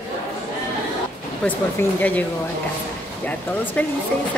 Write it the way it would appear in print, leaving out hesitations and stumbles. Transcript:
Pues por fin ya llegó a casa. Ya todos felices.